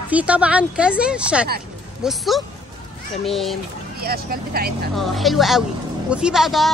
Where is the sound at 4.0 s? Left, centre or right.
Right.